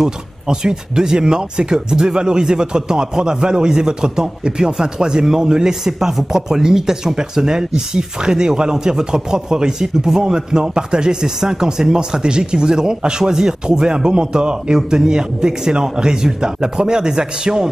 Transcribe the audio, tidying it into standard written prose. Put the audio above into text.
autres. Ensuite, deuxièmement, c'est que vous devez valoriser votre temps, apprendre à valoriser votre temps. Et puis enfin, troisièmement, ne laissez pas vos propres limitations personnelles ici freiner ou ralentir votre propre réussite. Nous pouvons maintenant partager ces 5 enseignements stratégiques qui vous aideront à choisir, trouver un bon mentor et obtenir d'excellents résultats. La première des actions